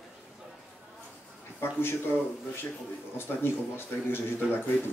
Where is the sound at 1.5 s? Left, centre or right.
Left.